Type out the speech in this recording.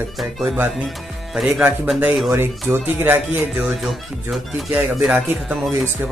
लगता है, कोई बात नहीं। पर एक राखी बंधाई और एक ज्योति की राखी है, जो ज्योति क्या है अभी राखी खत्म हो गई उसके।